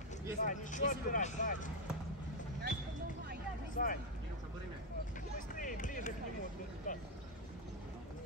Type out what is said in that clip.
Сань, еще отбирай, Сань. Сань. Быстрее, ближе к нему. Так.